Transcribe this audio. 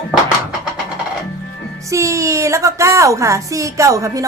4แล้วก็9ค่ะ49ค่ะพี่น้อง